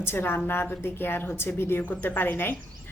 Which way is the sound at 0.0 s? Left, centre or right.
Left.